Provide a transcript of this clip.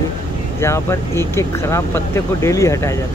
जहाँ पर एक एक ख़राब पत्ते को डेली हटाया जाता है।